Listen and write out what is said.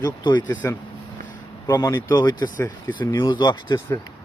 যুক্ত হইতেছেন, প্রমাণিত হইতেছে, কিছু নিউজও আসতেছে।